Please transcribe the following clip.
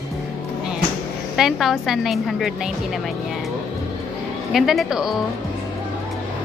Ayan. 10,990 naman yan. Ganda nito, oh.